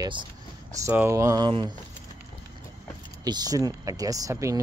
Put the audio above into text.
Yes. So, it shouldn't, I guess, have been.